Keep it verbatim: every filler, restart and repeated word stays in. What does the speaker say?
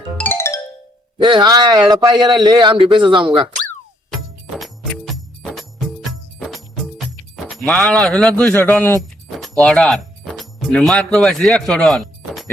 এ হ্যাঁ, এটা পাই গেলে লে আমি বেঁচে যাবো গা। মাল আসলে দুইশো টন অর্ডার, মাত্র পাইছি একশো টন।